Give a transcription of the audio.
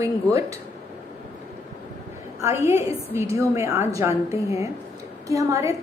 Doing good. आइए इस video में आज जानते हैं कि हमारे